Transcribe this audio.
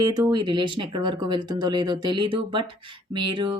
లేదు, ఈ రిలేషన్ ఎక్కడి వరకు వెళ్తుందో లేదో తెలీదు. బట్ మీరు